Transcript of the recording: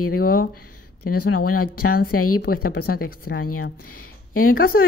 Virgo, tenés una buena chance ahí porque esta persona te extraña. En el caso de